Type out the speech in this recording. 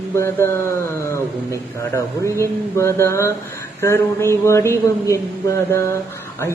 என்பதா, உன்னை கடவுள் என்பதா, கருணை வடிவம் என்பதா?